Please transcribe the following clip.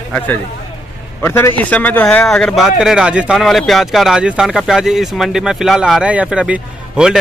अच्छा जी। और सर इस समय जो है अगर बात करें राजस्थान वाले प्याज का, राजस्थान का प्याज इस मंडी में फिलहाल आ रहा है या फिर अभी होल्ड?